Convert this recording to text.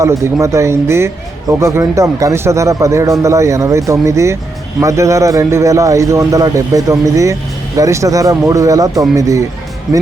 దిగుమతి అయింది. ఒక క్వింటం కనిష్ట ధర 1789, మధ్య ధర 2579, గరిష్ట ధర 3009.